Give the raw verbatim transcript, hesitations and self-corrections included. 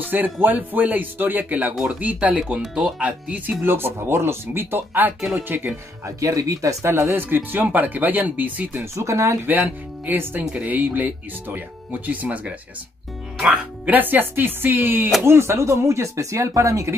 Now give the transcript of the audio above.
Cuál fue la historia que la gordita le contó a T C Vlogs, por favor los invito a que lo chequen. Aquí arribita está la descripción para que vayan, visiten su canal y vean esta increíble historia. Muchísimas gracias. Gracias, T C. Un saludo muy especial para mi querido